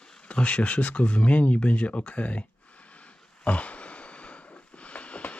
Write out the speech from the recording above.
To się wszystko wymieni i będzie ok. O.